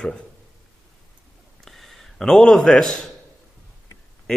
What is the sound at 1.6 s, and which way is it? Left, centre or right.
A man's voice, centre.